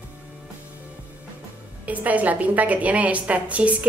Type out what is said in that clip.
Esta es la pinta que tiene esta cheesecake.